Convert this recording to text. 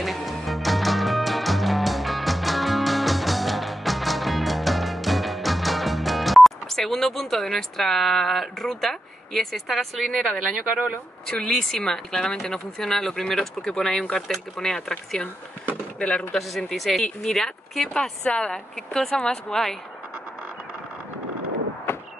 Segundo punto de nuestra ruta, y es esta gasolinera del año Carolo, chulísima. Y claramente no funciona, lo primero es porque pone ahí un cartel que pone atracción de la ruta 66. Y mirad qué pasada, qué cosa más guay.